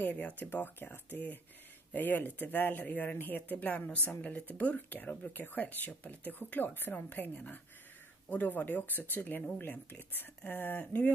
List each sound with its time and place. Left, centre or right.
0.0 s speech: left
7.1 s speech: left